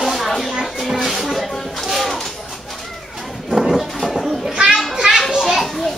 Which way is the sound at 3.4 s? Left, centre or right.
Centre.